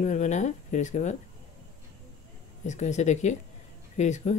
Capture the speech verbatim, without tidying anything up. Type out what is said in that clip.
बार बनाया, फिर इसके बाद इसको ऐसे देखिए, फिर इसको।